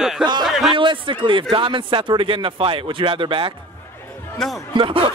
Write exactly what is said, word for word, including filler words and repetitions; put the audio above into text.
Realistically, if Dom and Seth were to get in a fight, would you have their back? No. No.